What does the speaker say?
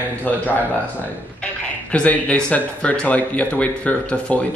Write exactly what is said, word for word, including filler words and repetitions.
Until it dried last night. Okay. Because they, they said for it to like, you have to wait for it to fully